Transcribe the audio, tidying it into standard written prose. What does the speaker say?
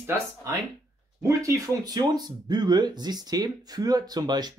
Das ein Multifunktionsbügelsystem für zum Beispiel.